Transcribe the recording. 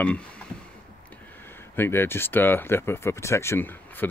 I think they're just they're for protection